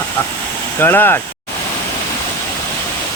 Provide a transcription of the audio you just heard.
कडक.